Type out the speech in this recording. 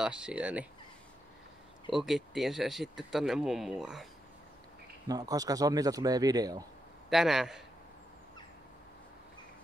Siinä, niin lukittiin se sitten tonne mummulaan. No, koska Sonnilta tulee video? Tänään.